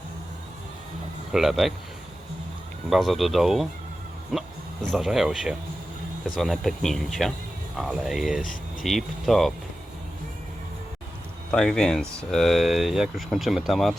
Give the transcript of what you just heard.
Chlebek. Baza do dołu. No, zdarzają się tak zwane pęknięcia, ale jest tip top. Tak więc, jak już kończymy temat,